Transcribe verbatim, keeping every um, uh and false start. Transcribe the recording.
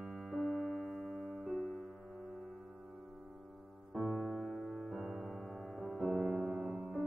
(no speech)